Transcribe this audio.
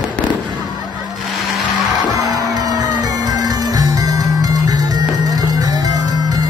(no speech)